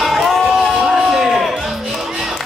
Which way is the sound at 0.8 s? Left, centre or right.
Centre.